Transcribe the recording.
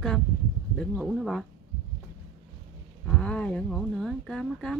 Cơm, đừng ngủ nữa bò. À, đừng ngủ nữa, ăn cơm, ăn cơm.